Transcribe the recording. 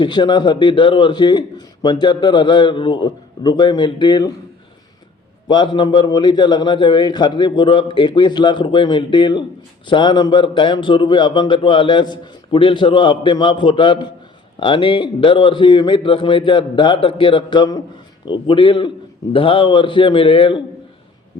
शिक्षणासाठी दरवर्षी 75,000 रुपये मिळतील. 5 नंबर, मुलीच्या लग्नाच्या वेळी खात्रीपूर्वक 21 लाख रुपये मिळतील. 6 नंबर, कायमस्वरूपी अपंगत्व आल्यास पुढील सर्व हप्ते माफ होतात आणि दरवर्षी विमित रकमेच्या 10% रक्कम पुढील 10 वर्षे मिळेल.